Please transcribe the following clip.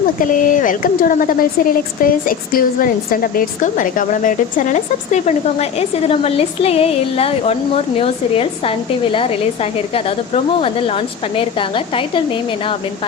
மக்களே, welcome to நம்ம Tamil serial express. Exclusive and instant அப்டேட்ஸ்க்கு மறக்காம நம்ம யூடியூப் சேனலை சப்ஸ்கிரைப் பண்ணிக்கோங்க. எஸ், இது நம்ம லிஸ்ட்லேயே இல்லை. One more new serial Sun டிவியில் ரிலீஸ் ஆகியிருக்கு. அதாவது ப்ரோமோ வந்து லான்ச் பண்ணியிருக்காங்க. டைட்டில் நேம் என்ன அப்படின்னு.